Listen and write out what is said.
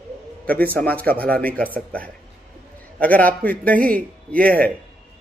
कभी समाज का भला नहीं कर सकता है। अगर आपको इतना ही ये है।